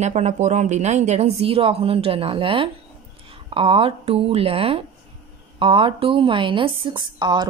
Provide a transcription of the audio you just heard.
என்ன பண்ண போகிறோம் அப்படின்னா, இந்த இடம் 0 ஆகணுன்றனால R2ல் R2 minus 6R.